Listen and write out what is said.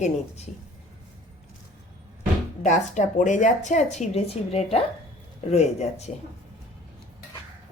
নিচ্ছি। ডাস্টটা পড়ে যাচ্ছে আর ছিবড়ে ছিবড়েটা রয়ে যাচ্ছে।